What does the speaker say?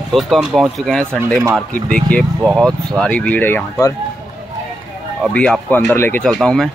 दोस्तों हम पहुंच चुके हैं संडे मार्केट। देखिए बहुत सारी भीड़ है यहाँ पर। अभी आपको अंदर लेके चलता हूँ मैं।